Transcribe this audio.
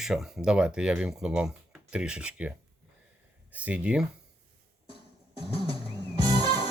Що, давайте я вімкну вам трішечки CD.